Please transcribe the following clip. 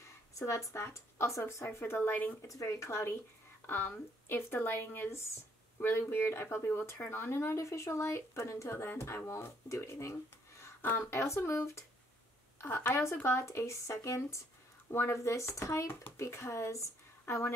So that's that. Also, sorry for the lighting, it's very cloudy. If the lighting is really weird, I probably will turn on an artificial light, but until then, I won't do anything. I also got a second one of this type because I wanted